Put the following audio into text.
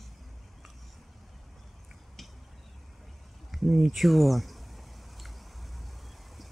Ну ничего.